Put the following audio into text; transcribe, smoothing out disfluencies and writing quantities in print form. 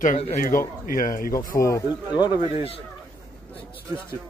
Don't you got? Yeah, you got four. A lot of it is it's just to.